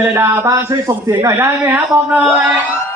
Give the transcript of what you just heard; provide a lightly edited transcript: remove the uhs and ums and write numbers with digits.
ลดาบ้างช่วยส่งเสียงหน่อยได้ไหมฮะบอกหน่อย